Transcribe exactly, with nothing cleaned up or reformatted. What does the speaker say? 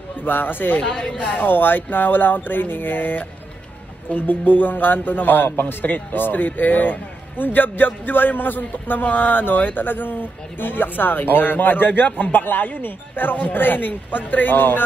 Diba? Kasi ako kahit na wala akong training, eh, kung bugbugang kanto naman, Oh, pang street. Oh. Street, eh, kung jab-jab, di ba yung mga suntok na mga ano, eh talagang iiyak sa akin yan. Oh, yung mga Pero, jab-jab, pambakla yun eh. Pero kung training, pag training Oh. na.